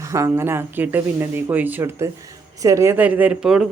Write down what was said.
അങ്ങനെ ആക്കിയിട്ട് പിന്നെ ഇതിലേക്ക് ഒഴിച്ചു കൊടുത്ത് ചെറിയ തരിതരിപ്പോട്.